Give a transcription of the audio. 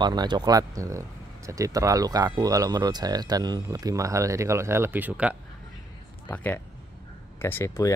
Warna coklat gitu. Jadi terlalu kaku kalau menurut saya dan lebih mahal. Jadi kalau saya lebih suka pakai gazebo.